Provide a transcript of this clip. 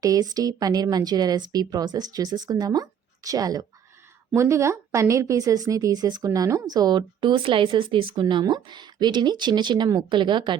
Tasty paneer Manchuria recipe process చూసేసుకుందామా? చాలు. ముందుగా పన్నీర్ పీసెస్ని తీసేసుకున్నాను. సో 2 స్లైసెస్ తీసుకున్నాము. వీటిని చిన్న చిన్న ముక్కలుగా కట్